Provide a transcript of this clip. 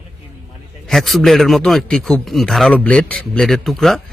Hacks ব্লেডের মতো একটি খুব ধারালো ব্লেডের টুকরা।